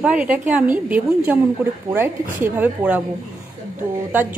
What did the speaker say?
এবার এটাকে আমি বেগুন যেমন করে পোড়াই ঠিক সেভাবে পোড়াবো। তো তার